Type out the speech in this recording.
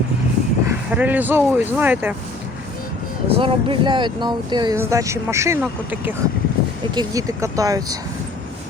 Реалізовують, знаєте, заробляють на здачі машинок отаких, яких діти катаються.